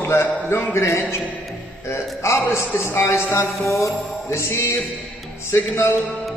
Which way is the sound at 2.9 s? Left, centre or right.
Left.